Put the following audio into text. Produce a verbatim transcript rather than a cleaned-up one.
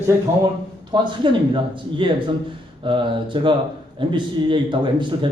제 경험을 통한 사견입니다. 이게 무슨 어, 제가 엠비씨에 있다고 엠비씨를.